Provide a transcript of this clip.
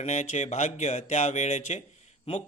करण्याचे भाग्य त्यावेळचे.